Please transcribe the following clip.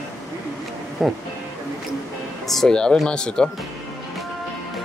Så jævlig nice ut, da.